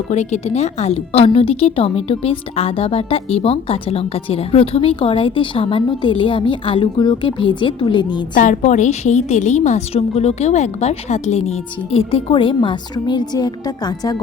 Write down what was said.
করে কেটে নেওয়া আলু। অন্যদিকে টমেটো পেস্ট, আদা বাটা এবং কাঁচা লঙ্কা চেরা। প্রথমেই কড়াইতে সামান্য তেলে আমি আলুগুলোকে ভেজে তুলে নিয়েছি। তারপরে সেই তেলেই মাশরুমগুলোকেও একবার সাঁতলে নিয়েছি। এতে করে মাশরুমের যে একটা কাঁচা